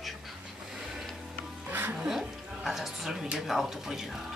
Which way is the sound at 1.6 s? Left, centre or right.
Right.